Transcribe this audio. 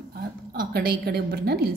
ಆ ಕಡೆ ಈ ಕಡೆ ಒಬ್ಬರನ್ನ.